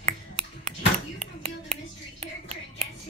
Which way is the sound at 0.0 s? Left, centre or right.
Right.